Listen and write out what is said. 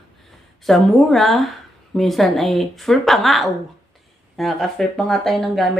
Sa mura, minsan ay free pa nga oh. Nakaka-free pa nga tayo ng gamit.